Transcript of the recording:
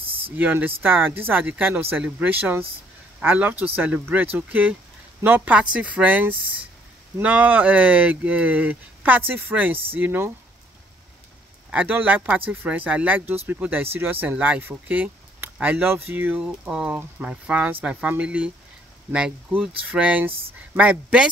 You understand? These are the kind of celebrations I love to celebrate, okay? No party friends, no party friends, you know. I don't like party friends. I like those people that are serious in life, okay? I love you all, my fans, my family, my good friends, my best.